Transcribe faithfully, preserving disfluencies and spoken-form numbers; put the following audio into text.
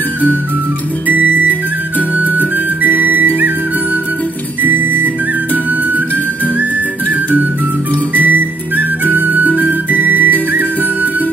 (no speech)